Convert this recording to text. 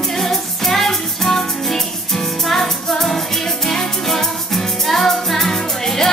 Just tell you to talk to me. It's possible, eventual. Love my way.